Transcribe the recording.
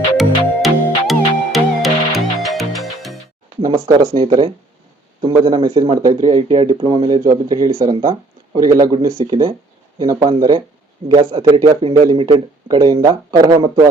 ನಮಸ್ಕಾರ ಸ್ನೇಹಿತರೆ, ತುಂಬ ಜನ ಮೆಸೇಜ್ ಮಾಡ್ತಾ ಇದ್ರಿ, ITI, diploma ಮೇಲೆ ಜಾಬ್ ಇದ್ದರೆ ಹೇಳಿ ಸರ್ ಅಂತ. ಅವರಿಗೆಲ್ಲ ಗುಡ್ ನ್ಯೂಸ್ ಸಿಕ್ಕಿದೆ. ಏನಪ್ಪ ಅಂದರೆ, Gas Authority of India Limited ಕಡೆಯಿಂದ ಅರ್ಹ ಮತ್ತು.